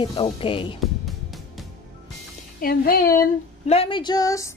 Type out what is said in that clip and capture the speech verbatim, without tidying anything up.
Hit okay. And then, let me just